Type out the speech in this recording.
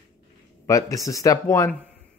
But this is step one.